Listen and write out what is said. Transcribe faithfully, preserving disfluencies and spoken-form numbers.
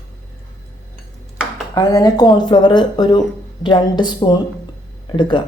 അത് തന്നെ കോൺഫ്ലവർ ഒരു രണ്ട് സ്പൂൺ എടുക്കുക.